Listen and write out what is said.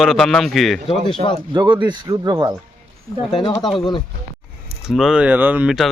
তার নাম কি? জগদীশ পাল। জগদীশ রুদ্রপাল। তাই না কথা কইব না। তোমরা এরার মিটার।